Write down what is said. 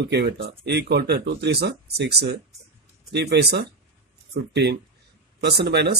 K vector equal to 2 3 are 6, 3 5 are 15, plus and minus.